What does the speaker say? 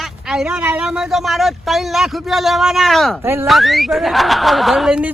આયરા રાયડામાં તો મારે 3 લાખ રૂપિયા લેવાના. 3 લાખ રૂપિયા ઘર લઈને.